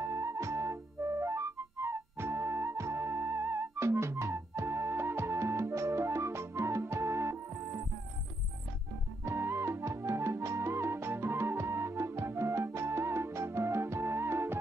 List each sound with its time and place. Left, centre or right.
0.0 s music: right
9.2 s music: right